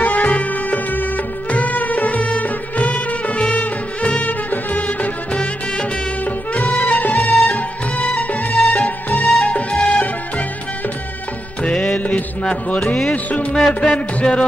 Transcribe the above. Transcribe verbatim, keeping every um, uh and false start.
Θέλεις να χωρίσουμε, δεν ξέρω.